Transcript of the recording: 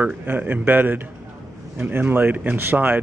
Embedded and inlaid inside.